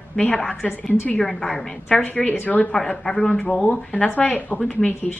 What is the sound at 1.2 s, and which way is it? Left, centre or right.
Speech, centre.